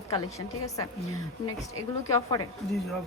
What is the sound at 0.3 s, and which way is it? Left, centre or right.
Speech, centre.